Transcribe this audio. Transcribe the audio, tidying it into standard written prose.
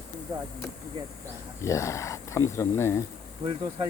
꿀도 아주 이쁘겠다. 이야, 탐스럽네. 벌도 살.